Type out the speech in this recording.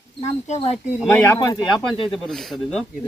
ನಮ್ಗೆ ಹೊಟ್ಟಿರಿ. ಅಮ್ಮ, ಯಾವ ಪಂಚಾಯತಿ ಬರುತ್ತೆ ಸರ್ ಇದು?